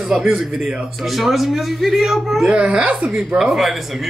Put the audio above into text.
It's a music video. So you sure it's a music video, bro? Yeah, it has to be, bro. I feel like it's a